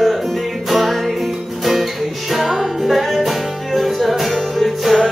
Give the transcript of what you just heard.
ได้ไหม ให้ฉันเป็นเพื่อเธอเพื่อเธอ